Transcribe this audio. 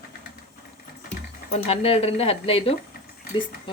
ಒಂದು 12ರಿಂದ 15.